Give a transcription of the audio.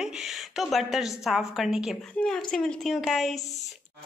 तो बर्तन साफ़ करने के बाद मैं आपसे मिलती हूँ गाइस।